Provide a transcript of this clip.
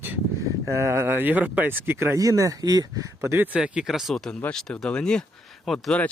Європейські країни. І подивіться, які красоти. Бачите, вдалині. От, до речі,